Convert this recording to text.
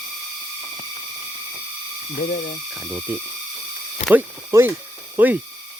เดี๋ยวเดี๋ยวเดี๋ยว ขาโดติ เฮ้ย เฮ้ย เฮ้ย